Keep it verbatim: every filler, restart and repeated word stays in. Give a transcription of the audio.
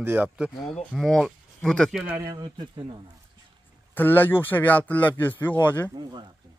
Deyapti. Mol o'ta So'tkalari ham o'ta tin ona. Tillaga o'xshab yaltillab ketibdi-yu, hoji. Buni qarab turing.